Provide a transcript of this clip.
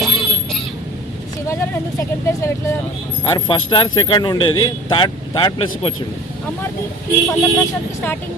శివాజీ ఎందుకు second place లో పెట్టలేదు? Are first are second ఉండేది, థర్డ్ ప్లేస్కి వచ్చిండు. అమర్దీప్, పల్లవి ప్రశాంత్ స్టార్టింగ్.